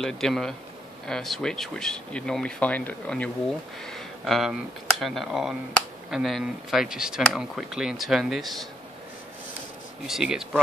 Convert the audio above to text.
Dimmer switch, which you'd normally find on your wall. Turn that on, and then if I just turn it on quickly and turn this, you see it gets bright.